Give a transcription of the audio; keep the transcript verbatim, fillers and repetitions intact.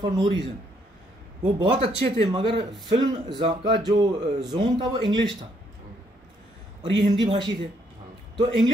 For no reason. वो बहुत अच्छे थे, मगर फिल्म का जो जोन था वो इंग्लिश था और ये हिंदी भाषी थे, तो इंग्लिश।